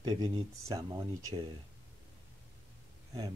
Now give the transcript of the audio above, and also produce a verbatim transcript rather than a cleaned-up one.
ببینید زمانی که.